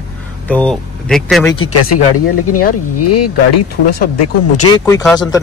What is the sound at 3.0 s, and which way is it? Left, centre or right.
Speech, left.